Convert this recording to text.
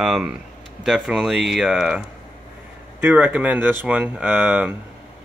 Definitely do recommend this one.